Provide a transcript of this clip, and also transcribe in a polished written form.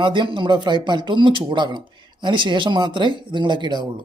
ആദ്യം നമ്മുടെ ഫ്രൈ പാനിട്ട് ഒന്ന് ചൂടാക്കണം. അതിന് ശേഷം മാത്രമേ ഇതുങ്ങളൊക്കെ ഇടാവുള്ളൂ.